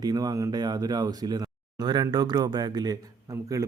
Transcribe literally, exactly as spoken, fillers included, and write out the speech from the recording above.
നിന്ന് വാങ്ങേണ്ട യാതൊരു ആവശ്യമില്ല. ഒന്നോ രണ്ടോ ഗ്രോ ബാഗിൽ നമുക്ക്.